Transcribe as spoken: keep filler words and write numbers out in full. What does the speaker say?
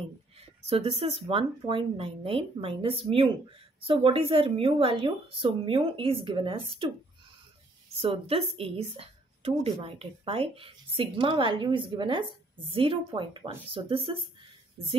So this is one point nine nine minus mu. So what is our mu value? So mu is given as two. So this is two divided by sigma value is given as zero point one. So this is zero.